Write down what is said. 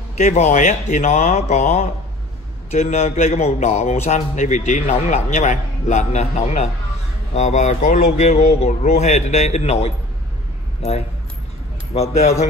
Cái vòi á, thì nó có trên đây có màu đỏ, màu xanh, đây vị trí nóng lạnh nha bạn, lạnh nè, nóng nè. Và có logo của Rohe trên đây in nổi đây. Và thân.